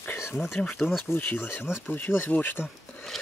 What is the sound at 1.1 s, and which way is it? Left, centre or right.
Speech, left.